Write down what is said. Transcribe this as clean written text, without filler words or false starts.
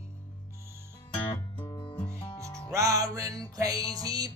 He's drawing crazy.